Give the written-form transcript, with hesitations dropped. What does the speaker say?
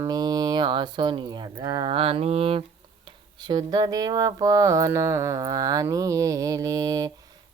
मी असोनिया जाणे शुद्ध देवपण आणि येले.